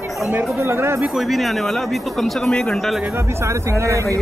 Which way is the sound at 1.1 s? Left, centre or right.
Centre.